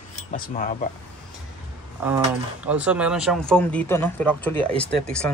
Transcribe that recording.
Mas mahaba. Also, meron siyang foam dito, no? Pero actually, aesthetics lang.